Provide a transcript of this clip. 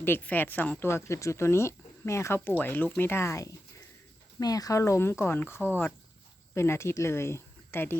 เด็กแฝดสองตัวคืออยู่ตัวนี้ แม่เขาป่วยลุกไม่ได้ แม่เขาล้มก่อนคลอดเป็นอาทิตย์เลย แต่ดี